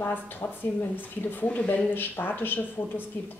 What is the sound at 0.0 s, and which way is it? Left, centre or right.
Speech, left.